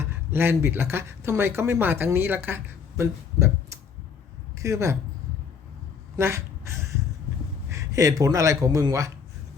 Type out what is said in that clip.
แลนบิดล่ะคะทำไมเขาไม่มาทางนี้ล่ะคะ มันแบบ คือแบบ นะ เหตุผลอะไรของมึงวะ